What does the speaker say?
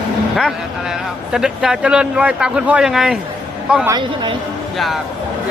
ฮะ อะไรนะครับ จะเจริญรอยตามคุณพ่อยังไง เป้าหมายอยู่ที่ไหน อยาก